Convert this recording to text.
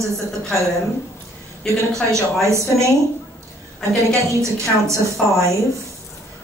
Of the poem. You're going to close your eyes for me. I'm going to get you to count to 5.